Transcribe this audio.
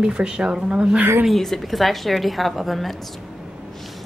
Be for show. I don't know if I'm ever gonna use it because I actually already have oven mitts.